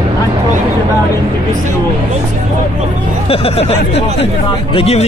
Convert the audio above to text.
I'm talking about individuals. I'm talking about They give.